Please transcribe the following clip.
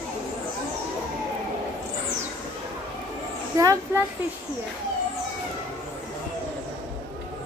They have flatfish here.